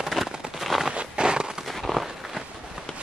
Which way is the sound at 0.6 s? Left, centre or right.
Centre.